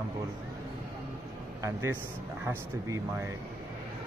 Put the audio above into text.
And this has to be my